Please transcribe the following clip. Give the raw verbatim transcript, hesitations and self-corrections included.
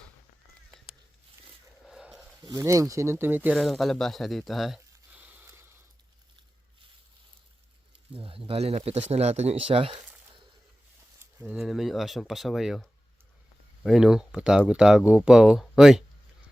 Maning, sinong tumitira ng kalabasa dito, ha? Ah, bale, napitas na natin yung isa. Ayan na naman yung asong pasaway, oh. Ayun, oh, patago-tago pa, oh. Hoy!